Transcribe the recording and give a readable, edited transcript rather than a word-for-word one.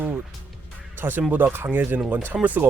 자신보다 강해지는 건 참을 수가.